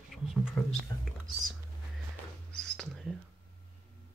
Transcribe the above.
Johnson Prose Atlas. Still here.